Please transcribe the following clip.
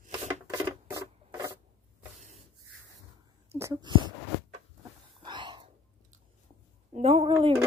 So, don't really.